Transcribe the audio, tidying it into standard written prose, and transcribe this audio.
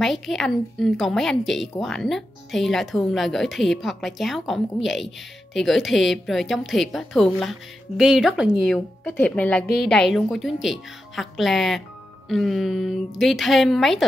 Còn mấy anh chị của ảnh á, thì là thường là gửi thiệp, hoặc là cháu của ổng cũng vậy, thì gửi thiệp rồi trong thiệp á, thường là ghi rất là nhiều, cái thiệp này là ghi đầy luôn cô chú anh chị, hoặc là ghi thêm mấy tờ.